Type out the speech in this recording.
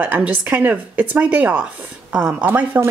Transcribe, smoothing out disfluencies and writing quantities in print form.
But I'm just kind of, it's my day off. All my filming.